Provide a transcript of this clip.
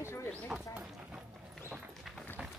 时候也可以站。